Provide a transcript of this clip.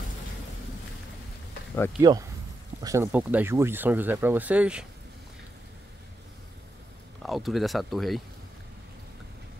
Aqui, ó, mostrando um pouco das ruas de São José para vocês. A altura dessa torre aí.